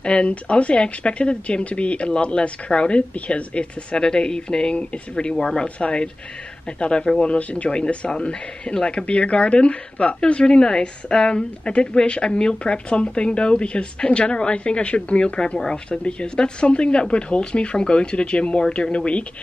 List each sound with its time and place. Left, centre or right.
0.0 s speech: left
4.0 s speech: centre
5.3 s speech: centre